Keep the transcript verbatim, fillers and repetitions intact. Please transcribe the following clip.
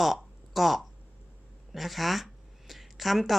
เกาะ นะคะ คำต่อ